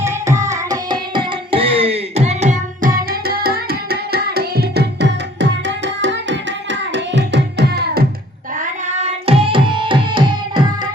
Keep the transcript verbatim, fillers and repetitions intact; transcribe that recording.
நானே நன்னம். தன்னம் தனநானே நன்னம் தனநானே நன்னம் தானானே.